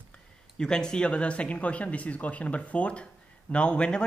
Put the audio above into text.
You can see about the second question. This is question number 4th. Now whenever